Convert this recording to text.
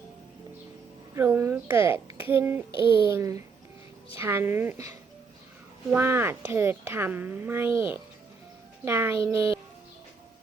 รุ้งเกิดขึ้นเอง ฉันว่าเธอทำไม่ได้แน่